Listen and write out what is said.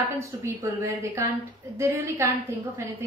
Happens to people where they really can't think of anything.